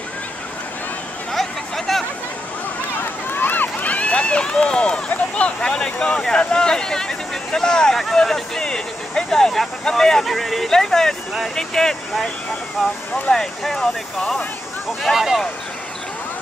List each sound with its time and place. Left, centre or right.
1.3 s a sound: centre
3.0 s run: left
5.3 s speech: left
7.9 s speech: centre
8.5 s speech: centre
10.2 s speech: centre
10.7 s speech: centre
12.8 s speech: centre
13.3 s speech: centre
15.0 s speech: centre